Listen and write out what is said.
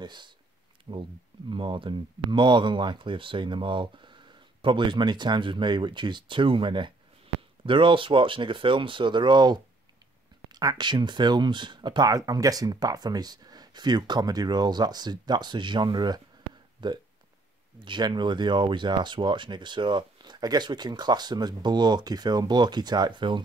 This will more than likely have seen them all, probably as many times as me, which is too many. They're all Schwarzenegger films, so they're all action films. Apart, I'm guessing, apart from his few comedy roles, that's the genre that generally they always are, Schwarzenegger. So I guess we can class them as blokey type films.